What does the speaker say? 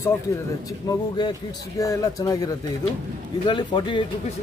Soft ಇರುತ್ತೆ, ಚಿಕ್ಕ ಮಗುಗೆ, ಕಿಡ್ಸ್ಗೆ ಎಲ್ಲ ಚೆನ್ನಾಗಿರುತ್ತೆ ಇದು. ಇದರಲ್ಲಿ 48 ರುಪೀಸ್.